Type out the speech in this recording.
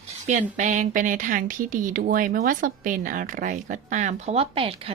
เปลี่ยนแปลงไปในทางที่ดีด้วย ไม่ว่าจะเป็นอะไรก็ตาม เพราะว่า8คา